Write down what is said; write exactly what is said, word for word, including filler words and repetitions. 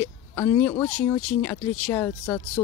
Они очень-очень отличаются от